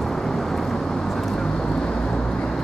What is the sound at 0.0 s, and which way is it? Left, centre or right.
Vehicle, centre.